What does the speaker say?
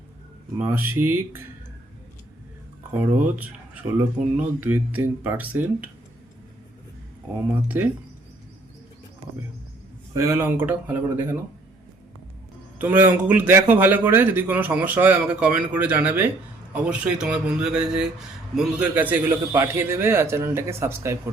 মাসিক খরচ 16.23% কমাতে হবে। হয়ে গেল অঙ্কটা, ভালো করে দেখে নাও। তোমরা এই অঙ্কগুলো দেখো ভালো করে, যদি কোনো সমস্যা হয় আমাকে কমেন্ট করে জানাবে। অবশ্যই তোমার বন্ধুদের কাছে এগুলোকে পাঠিয়ে দেবে আর চ্যানেলটাকে সাবস্ক্রাইব করে।